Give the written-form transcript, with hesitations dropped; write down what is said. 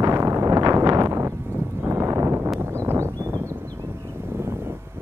(no speech)